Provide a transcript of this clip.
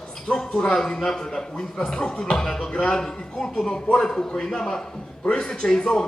Strukturalni napredak u infrastrukturnoj nadogradnji i kulturnom poretku koji nama proističe iz ovog.